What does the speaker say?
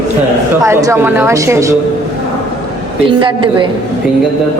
হ্যাঁ, সব ফাইল জমা নেওয়া শেষ। ফিঙ্গার দেবে। ফিঙ্গার দেওয়ার।